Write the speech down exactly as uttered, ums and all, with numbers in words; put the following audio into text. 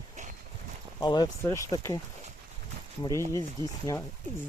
Але все ж таки мрії здійсня...